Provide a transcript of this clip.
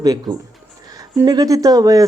ಬೇಕು. ನಿಗದಿತ ವಯಸ್ಸು.